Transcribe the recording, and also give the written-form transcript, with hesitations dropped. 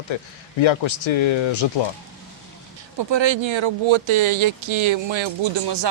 В якості житла. Попередні роботи, які ми будемо